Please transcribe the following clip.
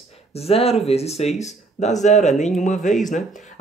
0 vezes 6 dá 0, é nenhuma vez, né?